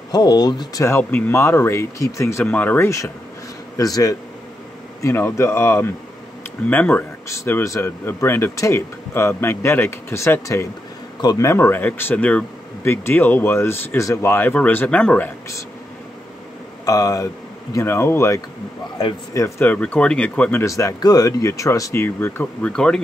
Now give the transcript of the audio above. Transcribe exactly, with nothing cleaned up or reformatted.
Hold to help me moderate, keep things in moderation? Is it, you know, the um, Memorex? There was a, a brand of tape, a magnetic cassette tape called Memorex, and their big deal was, is it live or is it Memorex? Uh, you know, like, if, if the recording equipment is that good, you trust the rec- recording